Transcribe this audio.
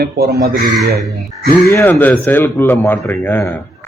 போற மாதிரி இல்லையா? நீங்க ஏன் அந்த செயலுக்குள்ள மாட்டுறீங்க?